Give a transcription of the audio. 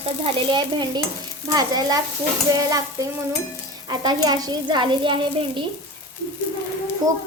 आता झालेली आहे भेंडी. भाजायला खूप वेळ लागतोय म्हणून आता ही अशी झालेली आहे भेंडी. खूप.